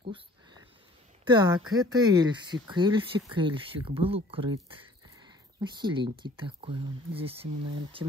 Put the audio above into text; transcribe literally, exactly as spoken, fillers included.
Куст. Так, это эльфик, эльфик, эльфик. Был укрыт. Ну, хиленький такой он. Здесь ему, наверное,